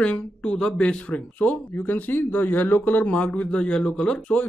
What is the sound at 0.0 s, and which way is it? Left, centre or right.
Speech, left.